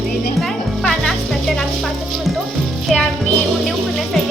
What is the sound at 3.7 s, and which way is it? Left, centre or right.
Speech, centre.